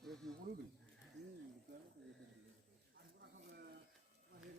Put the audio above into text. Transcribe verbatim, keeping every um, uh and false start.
কি উপরে উঠবি?